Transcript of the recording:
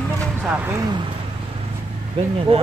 Ganyan na yun sa akin. Ganyan na.